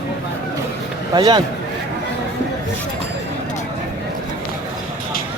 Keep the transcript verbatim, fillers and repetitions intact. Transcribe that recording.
ভাইজান।